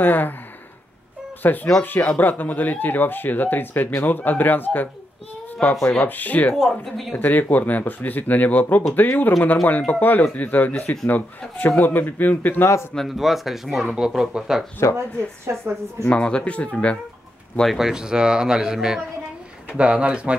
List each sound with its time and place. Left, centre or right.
0.0 s speech: left
1.4 s speech: left
5.9 s speech: left
6.5 s speech: centre
7.2 s speech: left
13.1 s speech: centre
14.8 s speech: left
15.5 s speech: right
16.1 s speech: left
17.6 s speech: centre